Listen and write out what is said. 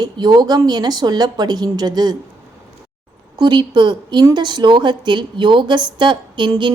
யோகம் என சொல்லப்படுகின்றது. குறிப்பு: இந்த ஸ்லோகத்தில் யோகஸ்த என்கின்ற.